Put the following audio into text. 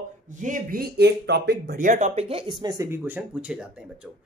ये भी एक टॉपिक बढ़िया टॉपिक है, इसमें से भी क्वेश्चन पूछे जाते हैं बच्चों।